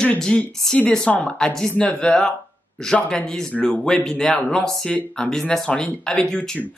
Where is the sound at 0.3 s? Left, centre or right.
Centre.